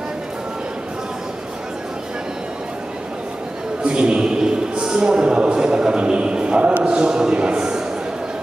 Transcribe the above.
次に、すき油をつけた紙に荒節をかけます。